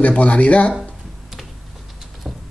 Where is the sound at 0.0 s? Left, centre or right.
Left.